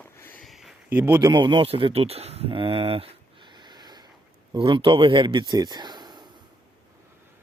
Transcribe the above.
І будемо вносити тут ґрунтовий гербіцид.